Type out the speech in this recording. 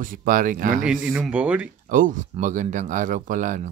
Si paring Ahas. Manin-inom ba odi? Oh, magandang araw pala, no.